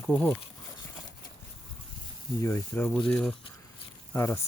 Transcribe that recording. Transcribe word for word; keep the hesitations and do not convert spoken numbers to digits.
Кого? Йой, треба буде його зараз.